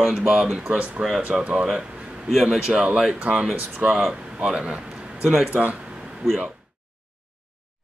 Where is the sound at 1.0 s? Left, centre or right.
Right.